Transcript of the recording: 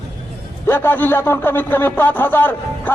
एका जिल्ह्यातून कमीत कमी 5,000.